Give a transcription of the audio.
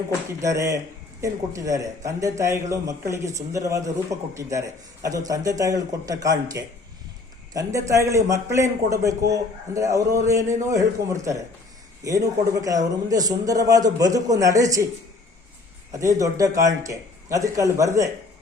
ಕೊಟ್ಟಿದ್ದಾರೆ? ಏನು ಕೊಟ್ಟಿದ್ದಾರೆ? ತಂದೆ ತಾಯಿಗಳು ಮಕ್ಕಳಿಗೆ ಸುಂದರವಾದ ರೂಪ ಕೊಟ್ಟಿದ್ದಾರೆ. ಅದು ತಂದೆ ತಾಯಿಗಳು ಕೊಟ್ಟ ಕಾಣಿಕೆ. ತಂದೆ ತಾಯಿಗಳಿಗೆ ಮಕ್ಕಳೇನು ಕೊಡಬೇಕು ಅಂದರೆ ಅವರವರು ಏನೇನೋ ಹೇಳ್ಕೊಂಬರ್ತಾರೆ. ಏನೂ ಕೊಡಬೇಕು, ಅವ್ರ ಮುಂದೆ ಸುಂದರವಾದ ಬದುಕು ನಡೆಸಿ, ಅದೇ ದೊಡ್ಡ ಕಾಣಿಕೆ. ಅದಕ್ಕೆ ಅಲ್ಲಿ ಬರದೆ.